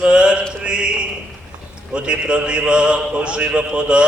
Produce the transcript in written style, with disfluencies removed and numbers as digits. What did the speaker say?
Мертві, бо ти правдива пожива.